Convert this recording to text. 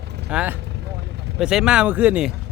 ฮะ ไปไสมาเมื่อคืนนี่